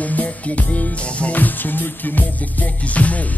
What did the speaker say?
Remarkable flow to make your motherfuckers know.